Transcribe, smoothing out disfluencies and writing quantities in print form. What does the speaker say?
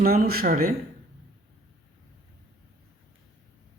প্রশ্নানুসারে।